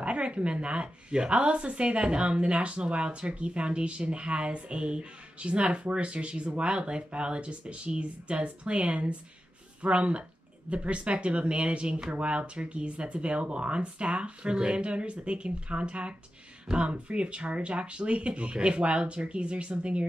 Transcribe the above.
I'd recommend that. Yeah. I'll also say that the National Wild Turkey Foundation has she's not a forester, she's a wildlife biologist, but she does plans from the perspective of managing for wild turkeys that's available on staff for landowners that they can contact free of charge, actually, if wild turkeys are something you're